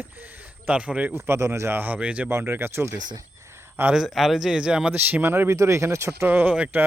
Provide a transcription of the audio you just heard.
তারপরে উৎপাদনে যাওয়া হবে। এই যে বাউন্ডারির কাজ চলতেছে। আর এই যে আমাদের সীমানার ভিতরে এখানে ছোট্ট একটা।